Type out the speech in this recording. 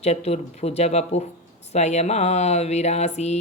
చతుర్భుజవపుః స్వయమావిరాసీత్.